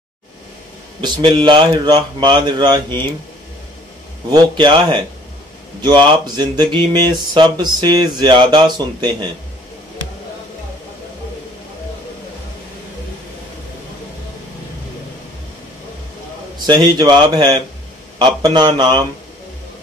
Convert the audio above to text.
बिस्मिल्लाहिर्रहमानिर्रहीम। वो क्या है जो आप जिंदगी में सबसे ज्यादा सुनते हैं? सही जवाब है अपना नाम।